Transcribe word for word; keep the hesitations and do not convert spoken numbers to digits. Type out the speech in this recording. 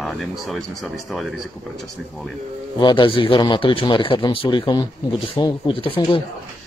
A nemuseli sme sa vystavovať riziku predčasných volieb. Vláda s Igorom Matovičom a Richardom Sulíkom, bude, fun- bude to fungovať?